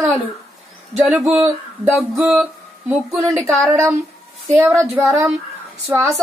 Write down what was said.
జలుబు, దగ్గు, ముక్కు నుండి కారడం, తీవ్ర జ్వరం, శ్వాస.